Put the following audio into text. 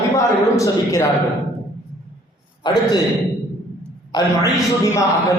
நபிமார்களும் சபிக்கிறார்கள். அடுத்து அல் மஐசு பிமா.